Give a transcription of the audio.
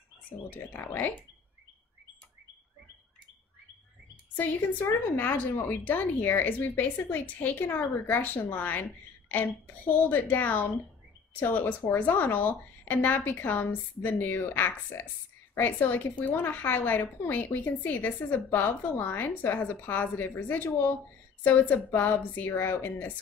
So we'll do it that way. So you can sort of imagine what we've done here is we've basically taken our regression line and pulled it down till it was horizontal, and that becomes the new axis, right? So like if we want to highlight a point, we can see this is above the line, so it has a positive residual, so it's above zero in this